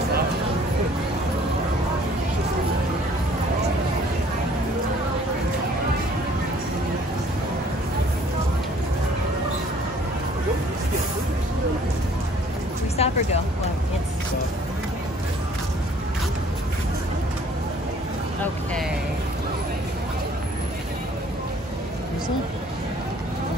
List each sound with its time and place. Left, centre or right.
12.9 s music: centre